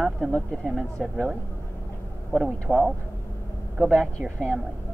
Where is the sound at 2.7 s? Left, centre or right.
Centre.